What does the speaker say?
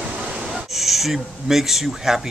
She makes you happy.